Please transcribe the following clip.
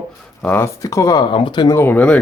아, 스티커가 안 붙어 있는 거 보면은.